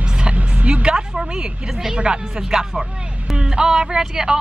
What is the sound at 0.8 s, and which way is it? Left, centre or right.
A woman's voice, centre.